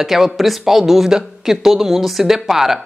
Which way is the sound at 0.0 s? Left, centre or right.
Centre.